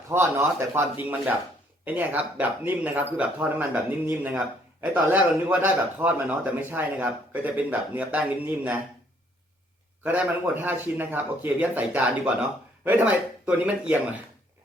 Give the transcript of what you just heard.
ทอดเนาะแต่ความจริงมันแบบไอเนี่ยครับแบบนิ่มนะครับ คือแบบทอดน้ำมันแบบนิ่มๆนะครับไอตอนแรกเรานึกว่าได้แบบทอดมาเนาะแต่ไม่ใช่นะครับ ก็จะเป็นแบบเนื้อแป้งนิ่มๆนะ ก็ได้มาทั้งหมด 5 ชิ้นนะครับโอเคพี่อันใส่จานดีกว่าเนาะเฮ้ยทำไมตัวนี้มันเอียงอ่ะ